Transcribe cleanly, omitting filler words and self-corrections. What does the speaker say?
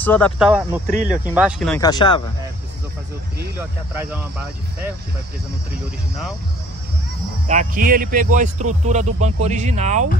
Precisou adaptar no trilho aqui embaixo que não encaixava? É, precisou fazer o trilho. Aqui atrás é uma barra de ferro que vai presa no trilho original. Aqui ele pegou a estrutura do banco original.